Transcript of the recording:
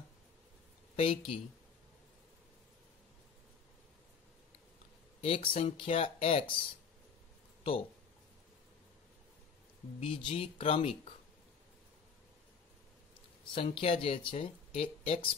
પૈકી એક સંખ્યા એક્સ તો બીજી ક્રમિક સંખ્યા જે છે એ એક્સ.